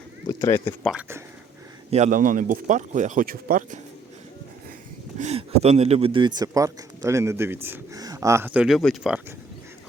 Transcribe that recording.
Будь треба йти в парк. Я давно не був в парку, я хочу в парк. Хто не любить дивитися парк, далі не дивіться. А хто любить парк,